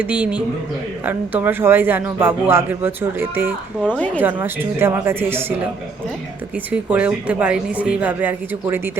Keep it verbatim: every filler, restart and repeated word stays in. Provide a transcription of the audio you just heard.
দিইনি, কারণ তোমরা সবাই জানো বাবু আগের বছর এতে জন্মাষ্টমীতে আমার কাছে এসেছিলো, তো কিছুই করে উঠতে পারিনি সেইভাবে, আর কিছু করে দিতে।